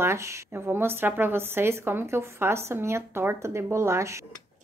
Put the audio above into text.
Eu vou mostrar pra vocês como que eu faço a minha torta de bolacha.